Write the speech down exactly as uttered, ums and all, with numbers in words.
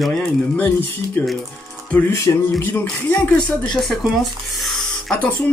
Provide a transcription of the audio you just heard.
Rien, une magnifique euh, peluche Yami Yugi. Donc rien que ça, déjà ça commence. Attention.